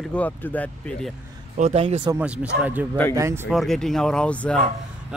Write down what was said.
Go up to that area. Oh, thank you so much, Mr. Ajib. Thanks for getting our house.